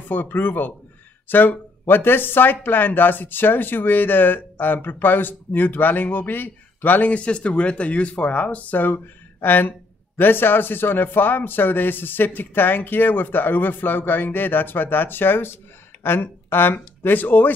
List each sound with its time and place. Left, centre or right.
0.1 s speech: left